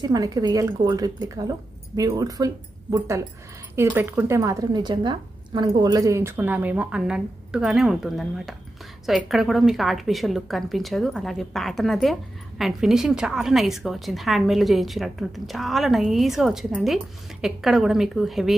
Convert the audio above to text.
మనకి real gold రిప్లికాలో beautiful బుట్టలు. ఇది పెట్టుకుంటే మాత్రం నిజంగా మనం గోల్డ్లో చేయించుకున్నామేమో అన్నట్టుగానే ఉంటుందన్నమాట. సో ఎక్కడ కూడా మీకు ఆర్టిఫిషియల్ లుక్ కనిపించదు. అలాగే ప్యాటర్న్ అదే అండ్ ఫినిషింగ్ చాలా నైస్గా వచ్చింది. హ్యాండ్మేడ్లో చేయించినట్టు ఉంటుంది, చాలా నైస్గా వచ్చిందండి. ఎక్కడ కూడా మీకు హెవీ.